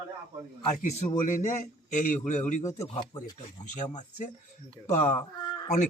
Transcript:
আর কিছু বলিনি। এই হুড়ে হুড়ি করতে ঘপ করে একটা ঘুষিয়া মারছে বা অনেক।